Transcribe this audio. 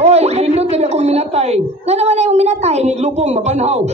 Oy, nindot kani akong minatay. Nga naman na yung minatay. Iniglubong, mabanhaw.